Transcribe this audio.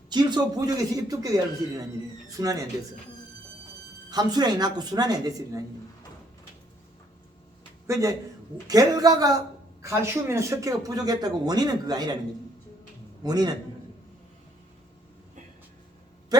질소 부족해서 잎 두께가 얇아서 일어난 일이에요. 순환이 안 돼서. 함수량이 낮고 순환이 안 돼서 일어난 일이에요. 그 이제 결과가 칼슘이나 석회가 부족했다고 원인은 그거 아니라는 거지. 원인은.